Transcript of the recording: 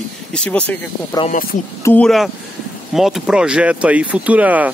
E se você quer comprar uma futura moto projeto aí, futura